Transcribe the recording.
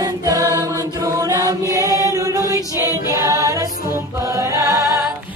Cântăm într-una mielului ce ne-a răscumpărat.